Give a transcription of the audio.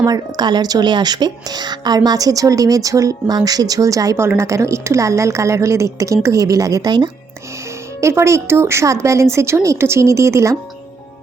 আমার কালার চলে আসবে। আর মাছের ঝোল, ডিমের ঝোল, মাংসের ঝোল যাই বলো না কেন, একটু লাল লাল কালার হলে দেখতে কিন্তু হেভি লাগে, তাই না? এরপরে একটু স্বাদ ব্যালেন্সের জন্য একটু চিনি দিয়ে দিলাম।